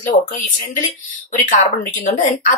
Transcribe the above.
ഓർക്കുക, ഈ ഫ്രണ്ടിൽ ഒരു കാർബൺ ഇരിക്കുന്നുണ്ട്.